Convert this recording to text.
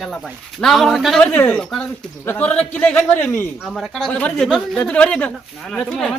ভাই। না, আমার কাটা বাড়ি দে। কাটা বিস্কুট দাও। না, তোরা কি লাই গাড়ি বাড়ি আমি। আমার কাটা বাড়ি দে, না, তুই বাড়ি দে। না, না, তুমি।